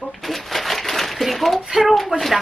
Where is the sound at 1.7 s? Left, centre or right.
Centre.